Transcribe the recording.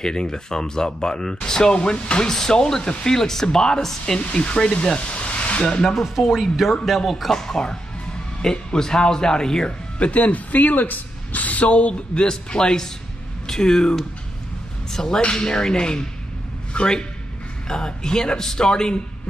Hitting the thumbs up button. So when we sold it to Felix Sabates and created the number 40 Dirt Devil Cup car, it was housed out of here. But then Felix sold this place to, it's a legendary name, great. He ended up starting